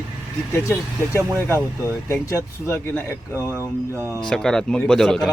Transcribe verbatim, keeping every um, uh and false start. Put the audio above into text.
ती त्याच्या त्याच्यामुळे काय होतं, त्यांच्यात सुद्धा की नाही एक अं, एक सकारात्मक बदल होतो.